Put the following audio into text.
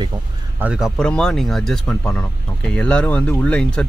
அதுக்கப்புறமா நீங்கள் அட்ஜஸ்ட்மெண்ட் பண்ணணும். ஓகே, எல்லோரும் வந்து உள்ளே இன்சர்ட்.